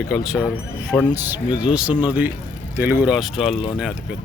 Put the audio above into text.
Agriculture funds మీరు చూస్తున్నది తెలుగు రాష్ట్రాల్లోనే అతిపెద్ద.